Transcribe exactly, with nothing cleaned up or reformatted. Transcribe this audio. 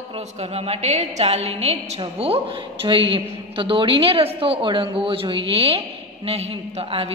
Cross કરવા માટે ચાલીને જવું જોઈએ. તો દોડીને રસ્તો ઓળંગવો જોઈએ નહીં. તો આવી.